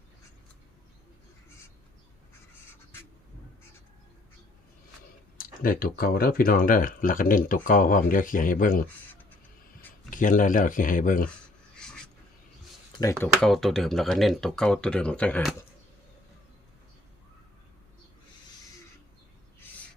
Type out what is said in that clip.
ได้ตัวเก่าเด้อพี่น้องเด้อแล้วก็เน้นตัวเก่าพร้อมเดี๋ยวเขียนให้เบิ่ง เขียนแล้วแล้วเขียนให้เบิ่ง ได้ตัวเก่าตัวเดิมแล้วก็เน้นตัวเก่าตัวเดิมต่างหาก